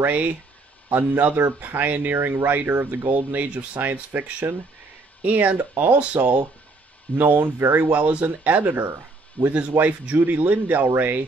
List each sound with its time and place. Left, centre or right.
0.0 s speech: right
0.9 s speech: right
2.1 s speech: right
7.1 s speech: left
7.7 s a man's voice: right